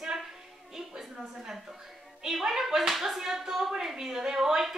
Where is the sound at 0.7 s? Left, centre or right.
Centre.